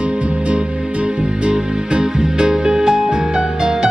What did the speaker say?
(no speech)